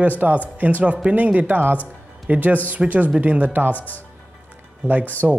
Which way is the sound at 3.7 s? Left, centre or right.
Left.